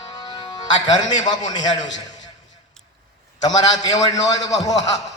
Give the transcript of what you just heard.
આ ઘરની બાપુ નિહાળ્યું છે. તમારા આ તેવડ ન હોય તો બાપુ.